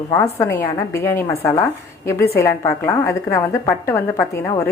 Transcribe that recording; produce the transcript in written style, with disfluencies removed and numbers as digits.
வாசனையான பிரியாணி மசாலா எப்படி செய்யலான்னு பார்க்கலாம். அதுக்கு நான் வந்து பட்டை வந்து பார்த்திங்கன்னா ஒரு